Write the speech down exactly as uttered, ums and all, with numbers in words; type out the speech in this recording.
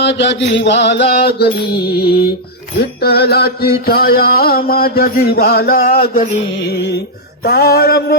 माझ्या जीवा लागली, विठ्ठलाची छाया माझ्या जीवा लागली. काळ.